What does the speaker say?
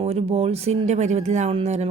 ഒരു ബോൾസിന്റെ പരുവത്തിലാവുന്ന വരെ.